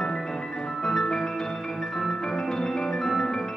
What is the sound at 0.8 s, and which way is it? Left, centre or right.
Music, centre.